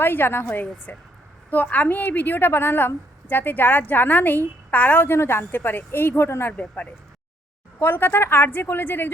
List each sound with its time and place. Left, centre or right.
0.0 s a woman's voice: left
5.1 s a woman's voice: left
7.8 s a woman's voice: left